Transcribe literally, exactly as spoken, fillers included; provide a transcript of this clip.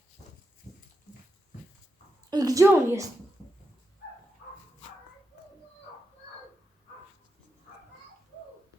Ej, gdzie on jest?